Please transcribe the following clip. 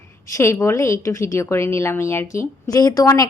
সেই বলে একটু ভিডিও করে নিলাম এই আর কি। যেহেতু অনেক।